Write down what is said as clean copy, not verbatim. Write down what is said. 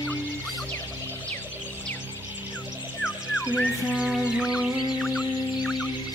With our voice.